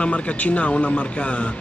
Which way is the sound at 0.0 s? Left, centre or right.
Left.